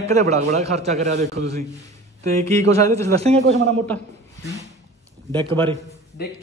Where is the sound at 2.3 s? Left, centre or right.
Centre.